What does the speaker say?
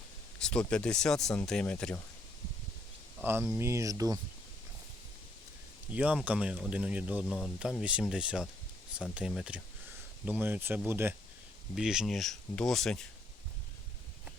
150 сантиметрів, а між ямками один від одного там 80 сантиметрів. Думаю, це буде більш ніж досить.